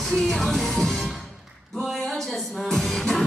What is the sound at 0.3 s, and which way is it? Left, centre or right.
Music, centre.